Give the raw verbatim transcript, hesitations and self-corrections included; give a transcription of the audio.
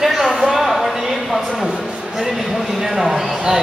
แน่นอนว่าวันนี้ความสนุกไม่ได้มีเท่านี้แน่นอน ใช่